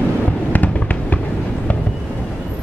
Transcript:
(no speech)